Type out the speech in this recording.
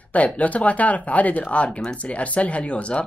طيب، لو تبغى تعرف عدد ال arguments اللي أرسلها ال user.